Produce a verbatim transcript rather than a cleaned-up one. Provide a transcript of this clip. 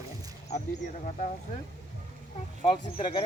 আর দ্বিতীয়ত কথা হচ্ছে ফল ছিদ্রকারী।